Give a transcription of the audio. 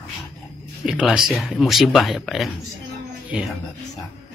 Ikhlas ya, musibah ya Pak ya. Musibah. Iya. Kita nggak bisa.